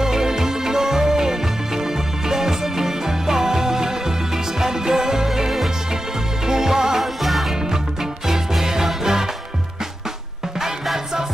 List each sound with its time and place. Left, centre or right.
0.0 s music: centre
7.0 s music: centre
8.3 s music: centre